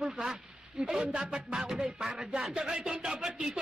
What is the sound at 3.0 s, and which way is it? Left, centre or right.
Speech, centre.